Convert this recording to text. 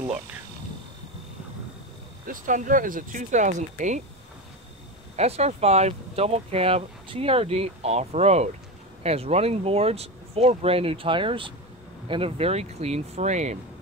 Look. This Tundra is a 2008 SR5 double cab TRD off-road. Has running boards, 4 brand new tires, and a very clean frame.